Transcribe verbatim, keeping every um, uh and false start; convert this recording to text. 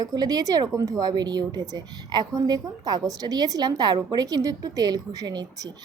খুলে দিয়েছি, এরকম ধোয়া বেরিয়ে উঠেছে। এখন দেখুন কাগজটা দিয়েছিলাম, তার উপরে কিন্তু একটু তেল ঘষে নিচ্ছি।